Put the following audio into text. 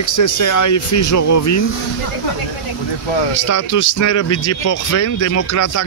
XSAF-ի ժողովին։ Ստատուսները պիտի փոխուեն, դեմոկրատական։